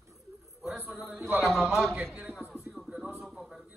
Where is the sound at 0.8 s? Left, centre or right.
Centre.